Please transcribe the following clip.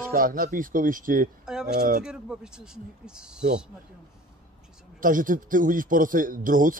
Na pískovišti. A já ve čtvrtek jedu k babičce s Martinou. Takže ty uvidíš po roce druhou.